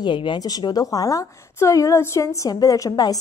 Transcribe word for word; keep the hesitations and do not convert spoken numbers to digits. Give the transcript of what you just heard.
演员就是刘德华啦。作为娱乐圈前辈的陈百。